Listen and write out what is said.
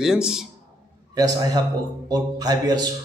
Experience? Yes, I have worked 5 years.